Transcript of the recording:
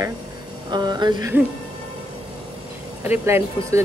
Ari plan for.